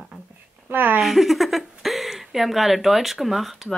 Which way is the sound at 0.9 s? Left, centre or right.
Centre.